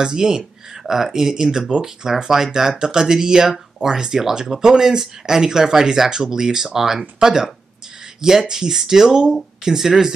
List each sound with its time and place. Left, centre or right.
0.0 s speech: centre
8.5 s speech: centre